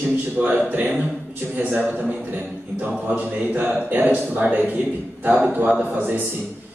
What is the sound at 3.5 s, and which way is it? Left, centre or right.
Speech, right.